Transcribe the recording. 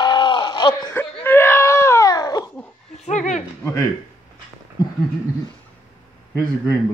No! It's okay. Wait. Here's a green.